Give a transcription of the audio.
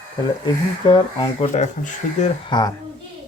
তাহলে এখানকার অঙ্কটা এখন সুদের হার।